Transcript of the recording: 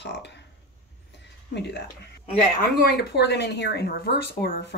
Top. Let me do that. Okay, I'm going to pour them in here in reverse order from